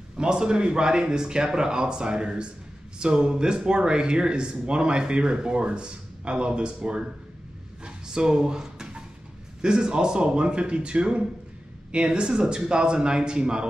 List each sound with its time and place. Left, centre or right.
0.2 s a man's voice: right
7.8 s a sound: right
9.6 s a man's voice: right